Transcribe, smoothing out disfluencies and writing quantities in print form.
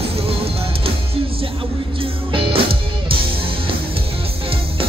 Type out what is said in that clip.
This is how we do it.